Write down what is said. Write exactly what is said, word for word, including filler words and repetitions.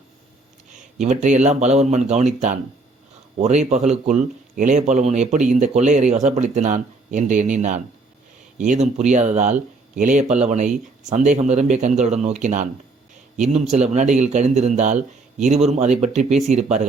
இவற்றையெல்லாம் பலவர்மன் கவனித்தான். ஒரே பகலுக்குள் இளைய பல்லவன் எப்படி இந்த கொள்ளையரை வசப்படுத்தினான் என்று எண்ணினான். ஏதும் புரியாததால் இளைய பல்லவனை சந்தேகம் நிரம்பிய கண்களுடன் நோக்கினான். இன்னும் சில வினாடிகள் கழிந்திருந்தால் இருவரும் அதை பற்றி பேசியிருப்பார்கள்.